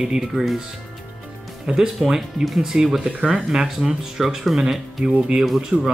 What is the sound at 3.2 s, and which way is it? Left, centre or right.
Speech, right.